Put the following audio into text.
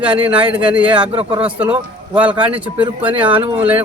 కానీ నాయుడు కానీ ఏ అగ్ర కులస్తులు వాళ్ళ కాడి నుంచి పెరుక్కొని అనుభవం.